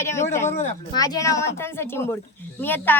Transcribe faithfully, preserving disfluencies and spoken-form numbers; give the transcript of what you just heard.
माझे नाव मंथन सचिन बोडके. मी आता.